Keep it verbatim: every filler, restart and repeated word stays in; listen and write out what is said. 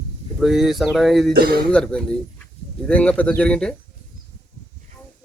ఇప్పుడు ఈ సంఘటన ఇది జరిగినందుకు సరిపోయింది. ఇదే ఇంకా పెద్ద జరిగింటే.